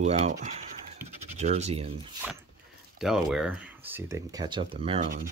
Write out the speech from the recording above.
Out Jersey and Delaware. Let's see if they can catch up to Maryland.